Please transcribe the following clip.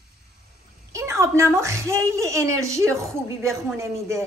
این آبنما خیلی انرژی خوبی به خونه می‌ده.